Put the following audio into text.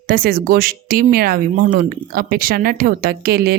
तसेच गोष्टी मिळावी म्हणून अपेक्षा न ठेवता केलेले.